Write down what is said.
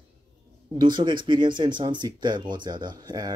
दूसरों के एक्सपीरियंस से इंसान सीखता है बहुत ज़्यादा।